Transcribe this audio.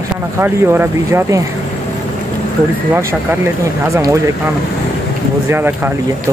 खाना खा लिए और अभी जाते हैं, थोड़ी सी वाक शाक कर लेते हैं, हज़म हो जाए खाना, बहुत ज़्यादा खा लिए। तो।